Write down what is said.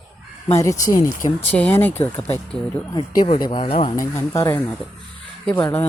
മരച്ചീനിക്കും ചേനയ്ക്കുമൊക്കെ പറ്റിയൊരു അടിപൊളി വളമാണ് ഞാൻ പറയുന്നത്. ഈ വളം.